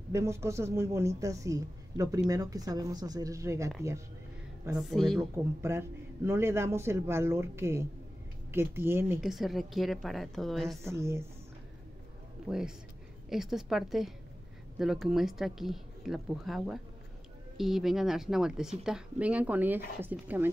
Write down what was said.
Vemos cosas muy bonitas y lo primero que sabemos hacer es regatear para poderlo comprar. No le damos el valor que tiene. Que se requiere para todo esto. Así es. Pues esto es parte de lo que muestra aquí Tlalpujahua. Y vengan a darse una vueltecita. Vengan con ella específicamente.